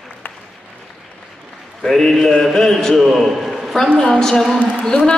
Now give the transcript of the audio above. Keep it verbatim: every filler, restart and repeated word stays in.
Per il Belgio. From Belgium, Luna.